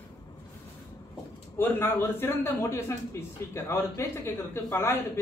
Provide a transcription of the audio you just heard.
ஒரு சிறந்த motivational speaker. அவர் பேச்சை கேட்கறதுக்கு பலாயிரம்.